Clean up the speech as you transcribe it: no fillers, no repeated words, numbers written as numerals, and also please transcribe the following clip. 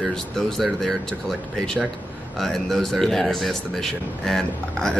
There's those that are there to collect a paycheck, and those that are there to advance the mission. And I